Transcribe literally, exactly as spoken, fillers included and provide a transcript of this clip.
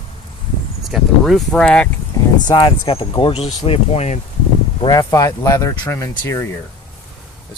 It's got the roof rack, and inside it's got the gorgeously appointed graphite leather trim interior.